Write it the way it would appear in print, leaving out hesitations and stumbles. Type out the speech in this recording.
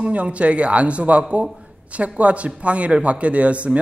성령책에 안수받고 책과 지팡이를 받게 되었으며.